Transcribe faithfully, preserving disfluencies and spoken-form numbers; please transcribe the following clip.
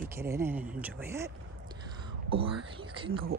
Take it in and enjoy it. Or you can go